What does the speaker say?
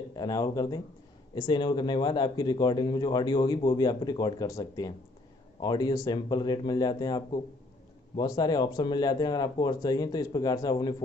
Enable कर दें। इसे एनेबल करने के बाद आपकी रिकॉर्डिंग में जो ऑडियो होगी वो भी आप रिकॉर्ड कर सकते हैं। Audio sample rate मिल जाते हैं आपको, बहुत सारे ऑप्शन मिल जाते हैं। अगर आपको और चाहिए तो इस प्रकार से आप अपने।